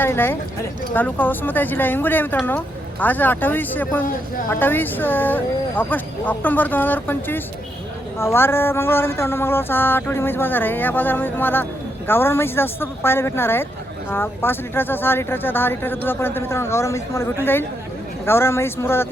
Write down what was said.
आलेला आहे. तालुका वसमत आहे, जिल्हा हिंगोली आहे. मित्रांनो, आज 28 ऑगस्ट ऑक्टोंबर 2025, वार मंगळवार. मित्रांनो, मंगळवारचा हा आठवडी म्हैस बाजार आहे. या बाजारामध्ये तुम्हाला गावरान म्हैसी जास्त पाहायला भेटणार आहेत. 5 लिटरचा, 6 लिटरचा, 10 लिटरच्या दुधापर्यंत मित्रांनो गावरान म्हैस तुम्हाला भेटून जाईल. गावरान म्हैस, मुरा.